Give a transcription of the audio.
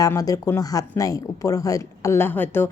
আমাদের কোনো হাত নাই, উপর হয় আল্লাহ হয়তো।